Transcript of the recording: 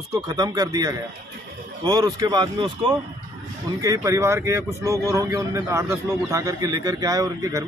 उसको ख़त्म कर दिया गया और उसके बाद में उसको उनके ही परिवार के या कुछ लोग और होंगे, उनने 8-10 लोग उठा करके लेकर के आए और उनके घर।